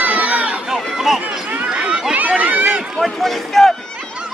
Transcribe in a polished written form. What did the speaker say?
No, come on. 126, 127.